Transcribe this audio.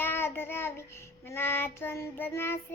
धरावी मनात वंदनासे.